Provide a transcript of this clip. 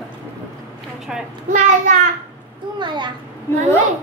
I'll try it. Mala. Tu mala. No.